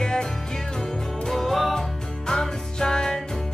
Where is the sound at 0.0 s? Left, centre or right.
Centre.